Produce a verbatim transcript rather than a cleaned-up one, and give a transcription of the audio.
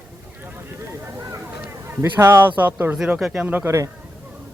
বিশাল চত্বর জিরোকে কেন্দ্র করে।